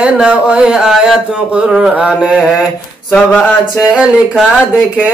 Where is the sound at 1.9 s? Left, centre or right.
Centre.